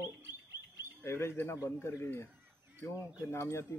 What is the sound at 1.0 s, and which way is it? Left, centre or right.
Speech, left.